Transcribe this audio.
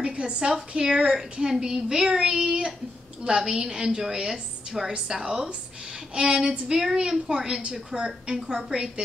Because self-care can be very loving and joyous to ourselves, and it's very important to incorporate